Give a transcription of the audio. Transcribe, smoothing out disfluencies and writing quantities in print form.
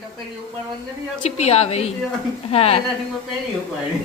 ચીપીઓ આવે ઈ. હા. એનાથી મેં પેણી ઉપાડી.